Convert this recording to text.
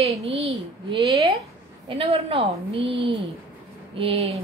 நீ. ஏ என்ன வரணும்? நீ. ஏ.